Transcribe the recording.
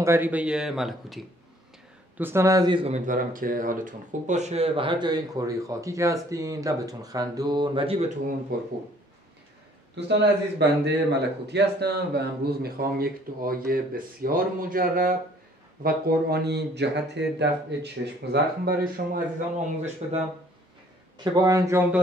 غریبه ملکوتی. دوستان عزیز، امیدوارم که حالتون خوب باشه و هر جای این کره خاکی که هستین لبتون خندون و جیبتون پرپول. دوستان عزیز، بنده ملکوتی هستم و امروز می‌خوام یک دعای بسیار مجرب و قرآنی جهت دفع چشم زخم برای شما عزیزان آموزش بدم که با انجام.